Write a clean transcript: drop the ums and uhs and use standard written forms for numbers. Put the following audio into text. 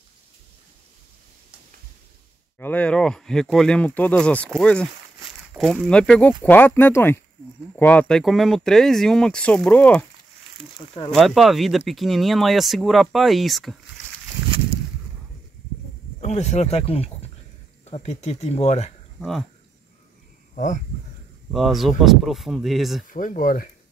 Galera, ó, recolhemos todas as coisas. Nós pegou 4, né, Tony? Uhum. 4. Aí comemos 3 e uma que sobrou, ó. Vai pra vida, pequenininha, nós ia segurar pra isca. Vamos ver se ela tá com apetite embora. Ó. Ó. Vazou pras profundezas. Foi embora.